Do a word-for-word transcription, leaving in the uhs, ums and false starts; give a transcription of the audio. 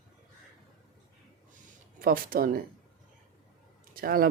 పఫ్తోనే చాలా.